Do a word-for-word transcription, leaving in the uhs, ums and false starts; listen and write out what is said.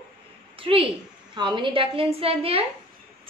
Three. How many ducklings are there?